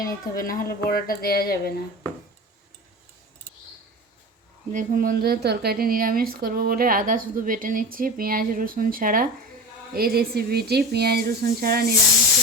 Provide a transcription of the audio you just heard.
নিতে হবে, না হলে বড়াটা দেওয়া যাবে না। দেখুন বন্ধুরা, তরকারিটি নিরামিষ করব বলে আদা শুধু বেটে নিচ্ছি, পেঁয়াজ রসুন ছাড়া। এই রেসিপিটি পেঁয়াজ রসুন ছাড়া নিরামিষ।